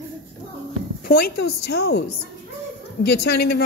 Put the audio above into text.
Point those toes. You're turning the wrong.